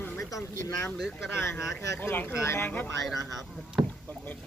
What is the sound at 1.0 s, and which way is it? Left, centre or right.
Speech, centre.